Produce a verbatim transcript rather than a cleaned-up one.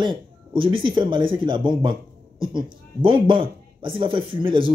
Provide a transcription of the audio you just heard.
Aujourd'hui, s'il fait malin, c'est qu'il a bon banc. Bon banc. Parce qu'il va faire fumer les autres.